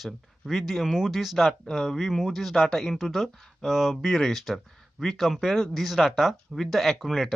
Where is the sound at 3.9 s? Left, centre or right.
Centre.